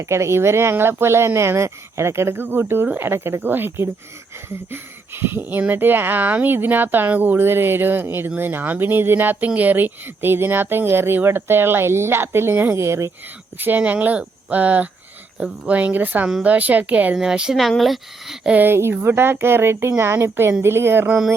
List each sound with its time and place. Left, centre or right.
0.0 s speech: right
12.7 s speech: right
13.6 s speech: right
17.2 s speech: centre
17.6 s speech: centre
18.5 s speech: right